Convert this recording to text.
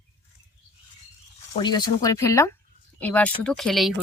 পরিবেশন করে ফেললাম, এবার শুধু খেলেই হলো।